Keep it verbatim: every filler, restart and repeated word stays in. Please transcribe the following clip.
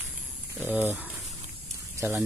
Uh, jalan.